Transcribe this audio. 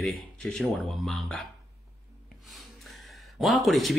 Kyekino wano wammanga. Mwakola.